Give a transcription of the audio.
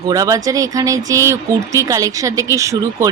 গোরাবাজারে এখানে যে কুর্তি কালেকশন থেকে শুরু করে।